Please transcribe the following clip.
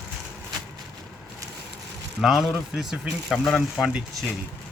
400 free shipping, Tamil Nadu, Pondicherry.